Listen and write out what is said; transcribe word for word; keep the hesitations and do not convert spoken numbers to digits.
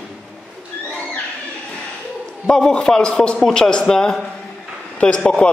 Bałwochwalstwo współczesne to jest pokładane.